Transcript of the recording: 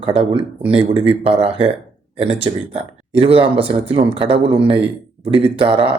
கடவுள் உன்னை விடுவிப்பாராக என செபித்தார். 20ஆம் வசனத்தில் உன் கடவுள் உன்னை விடுவித்தாரா?